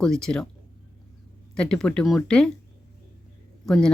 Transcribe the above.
கொதிச்சிடும். தட்டு போட்டு மூட்டு கொஞ்ச.